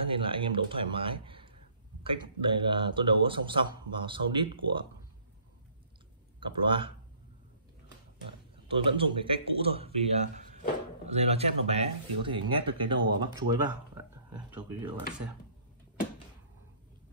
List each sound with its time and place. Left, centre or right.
0.0 s speech: centre
1.2 s a sound: centre
2.0 s speech: centre
6.4 s speech: centre
8.6 s speech: centre